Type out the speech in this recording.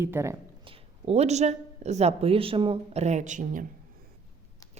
Літери. Отже, запишемо речення.